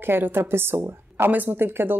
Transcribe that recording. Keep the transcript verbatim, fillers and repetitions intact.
Qualquer outra pessoa. Ao mesmo tempo que é